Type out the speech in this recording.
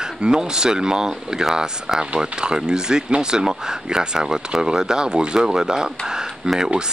Non seulement grâce à votre musique, non seulement grâce à votre œuvre d'art, vos œuvres d'art, mais aussi